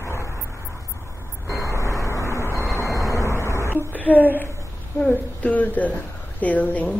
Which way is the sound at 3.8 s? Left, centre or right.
Left.